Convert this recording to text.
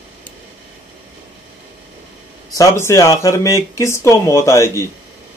सबसे आखिर में किसको मौत आएगी?